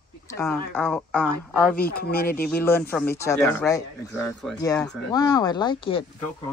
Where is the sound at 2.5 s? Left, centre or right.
Centre.